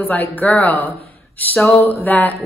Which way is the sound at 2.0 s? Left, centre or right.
Left.